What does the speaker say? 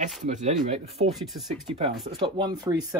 Estimate at any rate, 40 to 60 pounds. That's lot 137.